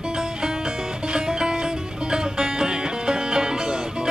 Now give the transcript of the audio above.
Dang, that's a cut worm size.